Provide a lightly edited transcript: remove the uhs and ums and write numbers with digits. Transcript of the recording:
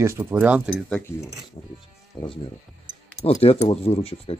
Есть тут варианты и такие вот, смотрите, размеры. Ну, вот это вот выручит в